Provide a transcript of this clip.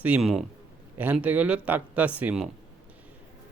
সিমু, এখান থেকে হলো তাক্তাসিমু।